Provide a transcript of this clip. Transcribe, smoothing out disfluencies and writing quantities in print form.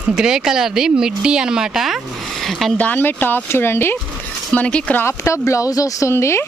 Grey కలర్ది midi అనమాట. And దాని మీద టాప్ చూడండి, మనకి crop top blouse వస్తుంది.